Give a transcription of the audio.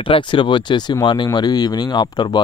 Track syrup వచ్చేసి morning మరియు evening after bath.